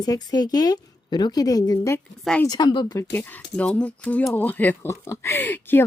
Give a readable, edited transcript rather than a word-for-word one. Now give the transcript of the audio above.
색 3개 이렇게 돼 있는데 사이즈 한번 볼게요. 너무 귀여워요.